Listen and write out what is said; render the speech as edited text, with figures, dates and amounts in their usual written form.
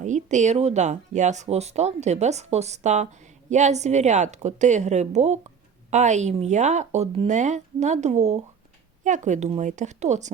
І ти, руда, я з хвостом, ти без хвоста, я звірятко, ти грибок, а ім'я одне на двох. Як ви думаєте, хто це?